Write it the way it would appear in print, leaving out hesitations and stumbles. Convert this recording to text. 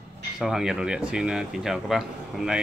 Sau hàng nhiệt độ điện xin kính chào các bác. Hôm nay.